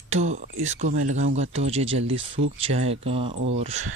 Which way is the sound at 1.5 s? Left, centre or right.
Centre.